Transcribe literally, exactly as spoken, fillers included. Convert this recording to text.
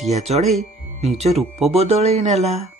ଟିଆ ଚଢ଼େଇ ନିଜ ରୂପ ବଦଳେଇ ନେଲା।